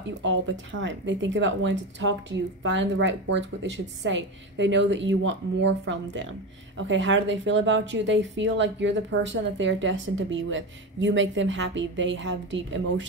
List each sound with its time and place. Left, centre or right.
0.2 s speech: right